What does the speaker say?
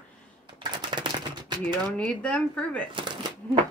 You don't need them, prove it.